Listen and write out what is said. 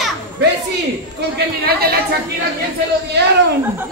Bessie, con que mirar de la Shakira, ¿quién se lo dieron?